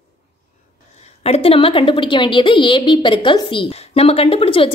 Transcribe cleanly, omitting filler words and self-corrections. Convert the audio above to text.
அடுத்து நம்ம கண்டுபிடிக்க வேண்டியது ஏபி பெருக்கல் சி. நம்ம கண்டுபிடிச்சு வச்ச